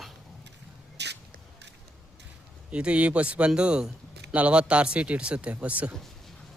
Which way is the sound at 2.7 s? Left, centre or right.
Centre.